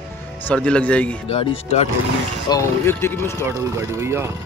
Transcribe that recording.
सर्दी लग जाएगी। गाड़ी स्टार्ट होगी। ओह, एक टिकट में स्टार्ट होगी गाड़ी भैया।